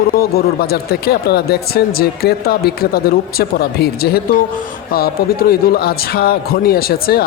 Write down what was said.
গরুর বাজার থেকে আপনারা দেখছেন যে ক্রেতা বিক্রেতাদের উপচে পড়া ভিড়। যেহেতু পবিত্র ঈদুল আজহা ঘনিয়ে এসেছে।